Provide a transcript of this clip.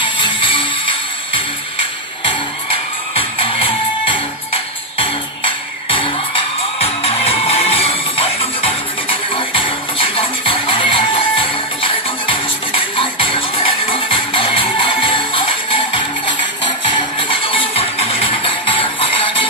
(no speech)